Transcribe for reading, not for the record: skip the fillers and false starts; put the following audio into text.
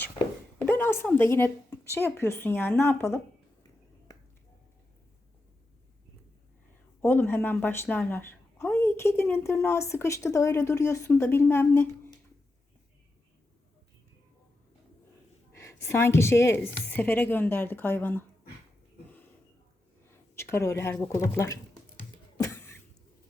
Ben alsam da yine şey yapıyorsun yani, ne yapalım? Oğlum hemen başlarlar. Ay kedinin tırnağı sıkıştı da öyle duruyorsun da bilmem ne. Sanki şeye sefere gönderdik hayvanı. Çıkar öyle her bokuluklar.